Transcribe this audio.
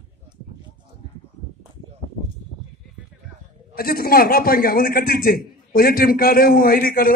அஜித்குமார் வாப்பா இங்க வந்து கட்டிருச்சு. ATM card, உன் ஐடி கார்டு.